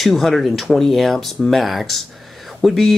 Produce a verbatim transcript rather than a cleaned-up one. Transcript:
two hundred twenty amps max, would be.